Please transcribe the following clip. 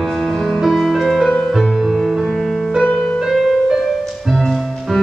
(no speech)